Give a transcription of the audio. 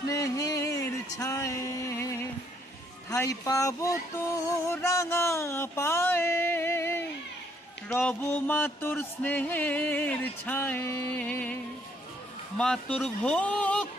স্নেহের ছায়ে ঠাই পাবো তো রাঙা পায়ে, রব মা তোর স্নেহের ছায়ে, মা তোর ভোগ।